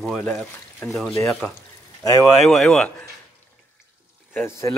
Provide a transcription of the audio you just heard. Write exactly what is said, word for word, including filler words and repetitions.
هو لائق، عنده لياقة. أيوه أيوه أيوه، يا سلام.